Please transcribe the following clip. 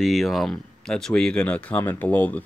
That's where you're going to comment below the